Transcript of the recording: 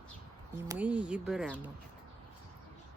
І ми її беремо.